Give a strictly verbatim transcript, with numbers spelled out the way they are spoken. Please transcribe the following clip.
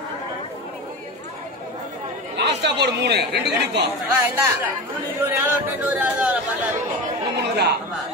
லாஸ்டா போடு மூணு ரெண்டு குடிப்பா. மூணு.